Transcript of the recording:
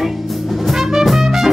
(no speech)